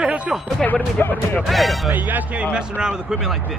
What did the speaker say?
Let's go. Okay, what do we do? What do we do? Hey, you guys can't be messing around with equipment like this.